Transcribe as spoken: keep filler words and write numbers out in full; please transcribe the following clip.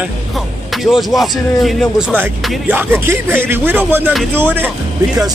George Washington and them was like, y'all can keep Haiti. We don't want nothing to do with it. Because